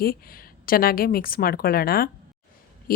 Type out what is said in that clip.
ಚೆನ್ನಾಗಿ ಮಿಕ್ಸ್ ಮಾಡ್ಕೊಳ್ಳೋಣ.